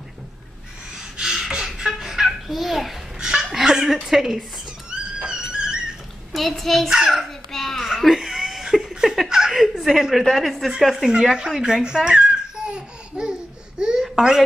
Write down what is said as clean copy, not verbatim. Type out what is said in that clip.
Yeah. How does it taste? It tastes really bad. Xander, that is disgusting. You actually drank that? Aria.